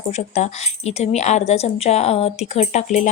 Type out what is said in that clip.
शकता. इथं मी अर्धा चमचा तिखट टाकलेला.